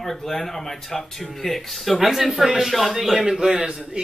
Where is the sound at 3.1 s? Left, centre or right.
Centre.